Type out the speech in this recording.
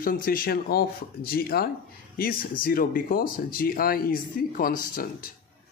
Differentiation of gi is 0 because gi is the constant.